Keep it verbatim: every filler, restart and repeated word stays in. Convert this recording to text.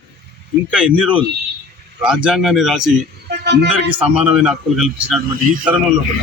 ఇంకా ఎన్ని రోజులు రాజ్యాంగాన్ని రాసి అందరికీ సమానమైన హక్కులు కల్పించినటువంటి ఈ తరుణంలో కూడా.